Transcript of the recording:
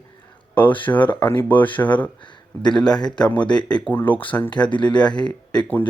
अ शहर आणि ब शहर दिलेलं आहे. त्यामध्ये एकूण लोकसंख्या दिलेली आहे, एकूण.